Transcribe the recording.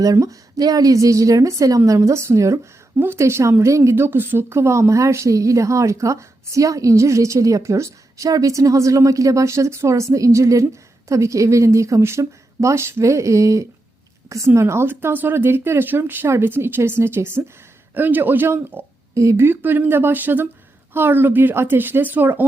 Değerli izleyicilerime selamlarımı da sunuyorum. Muhteşem rengi, dokusu, kıvamı, her şeyi ile harika siyah incir reçeli yapıyoruz. Şerbetini hazırlamak ile başladık. Sonrasında incirlerin tabii ki evvelinde yıkamıştım. Baş ve kısımlarını aldıktan sonra delikler açıyorum ki şerbetin içerisine çeksin. Önce ocağın büyük bölümünde başladım. Harlı bir ateşle sonra.